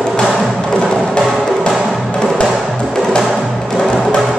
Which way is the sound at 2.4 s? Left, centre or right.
Centre.